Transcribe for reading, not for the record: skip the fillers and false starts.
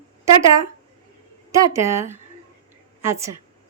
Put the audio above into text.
Tata tata. আচ্ছা।